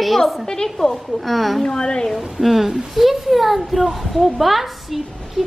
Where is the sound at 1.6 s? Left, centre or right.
Left.